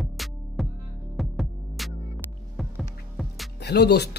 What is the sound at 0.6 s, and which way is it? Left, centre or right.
Music, centre.